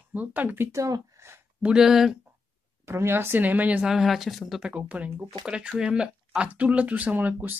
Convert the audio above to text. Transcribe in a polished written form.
No tak Vital bude pro mě asi nejméně známým hráčem v tomto pack openingu. Pokračujeme a tuhle tu samolepku si.